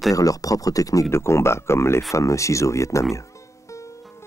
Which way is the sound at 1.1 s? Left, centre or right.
Left.